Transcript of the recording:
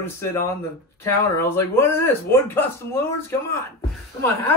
Sit on the counter. I was like, what is this? Wood Custom Lures? Come on. Come on.